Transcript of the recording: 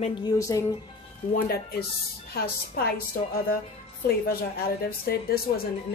Using one that has spice or other flavors or additives to it. This was an